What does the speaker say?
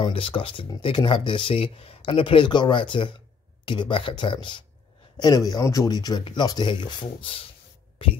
And disgusting. They can have their say, and the players got a right to give it back at times. Anyway, I'm Geordie Dread. Love to hear your thoughts. Peace.